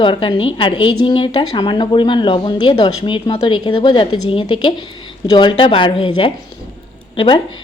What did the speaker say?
দরকার নেই। আর এই ঝিঙেটা সামান্য পরিমাণ লবণ দিয়ে 10 মিনিট মতো রেখে দেবো, যাতে ঝিঙে থেকে জলটা বার হয়ে যায়। এবার